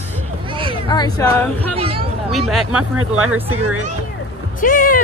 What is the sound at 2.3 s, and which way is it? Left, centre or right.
Speech, centre.